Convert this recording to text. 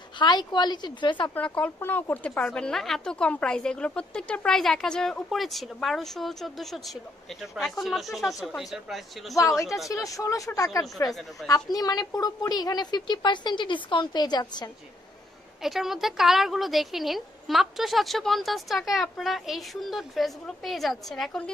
High কোয়ালিটির dress আপনারা কল্পনাও করতে পারবেন না এত কম প্রাইস। এগুলো প্রত্যেকটা প্রাইস 1000-এর উপরে ছিল, 1200 1400 ছিল, এখন মাত্র 750। ওয়াও, এটা ছিল 1600 টাকার ড্রেস। আপনি মানে পুরোপুরি এখানে 50% ডিসকাউন্ট পেয়ে যাচ্ছেন। এটার মধ্যে কালারগুলো দেখে নিন, মাত্র 750 টাকায় আপনারা এই সুন্দর ড্রেসগুলো পেয়ে যাচ্ছেন এখন।